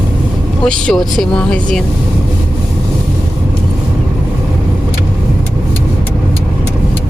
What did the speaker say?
Ось цей магазин.